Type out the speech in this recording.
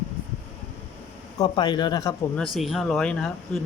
ก็ไปแล้วนะครับผมนะ400-500นะฮะขึ้น